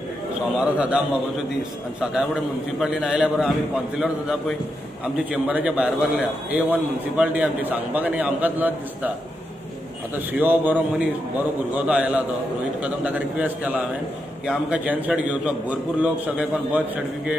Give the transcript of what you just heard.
सोमारा आसा दामबाबाचो दीस आनी सकाळ फुडें मुन्सिपाल्टीन आयल्या बरोबर आमी कौन्सिलर सुद्दां पळय आमच्या चेंबराच्या भायर भरल्या. A1 municipality आमची, सांगपाक न्ही आमकांच लज दिसता. आतां CO बरो मनीस, बरो भुरगो तो आयला तो रोहीत कदम, ताका रिक्वेस्ट केला हांवें की आमकां जेनसेट घेवचो. भरपूर लोक सगळे कोण बर्थ सर्टिफिकेट.